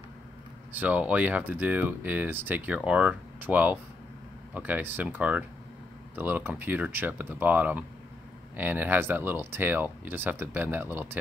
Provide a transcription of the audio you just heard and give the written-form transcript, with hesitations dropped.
So all you have to do is take your R12, okay, SIM card, the little computer chip at the bottom, and it has that little tail. You just have to bend that little tail.